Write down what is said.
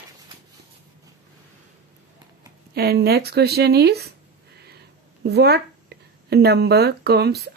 And next question is, what number comes